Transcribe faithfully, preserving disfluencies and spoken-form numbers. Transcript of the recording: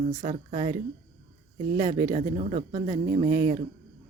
സർക്കാരും എല്ലാവരും, അതിനോടൊപ്പം തന്നെ മേയറും.